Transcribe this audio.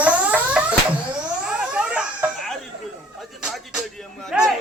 யாரு? அது சாத்திட்டு.